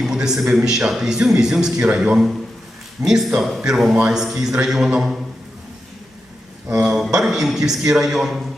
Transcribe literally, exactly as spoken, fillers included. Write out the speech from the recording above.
Буде себе вміщати Ізюм, Ізюмський район, місто Первомайський з районом, е, Барвінківський район.